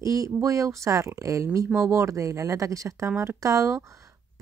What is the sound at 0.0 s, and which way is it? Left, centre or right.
Speech, right.